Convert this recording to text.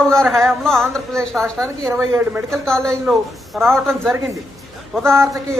గారి హయాంలో ఆంధ్రప్రదేశ్ రాష్ట్రానికి 27 మెడికల్ కాలేజీలు రావటం జరిగింది. ఉదాహరణకి